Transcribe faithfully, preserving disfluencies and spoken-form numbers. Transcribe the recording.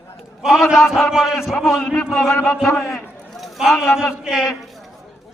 ক্ষমতা আসার পরে সবুজ বিপ্লবের মাধ্যমে বাংলাদেশকে।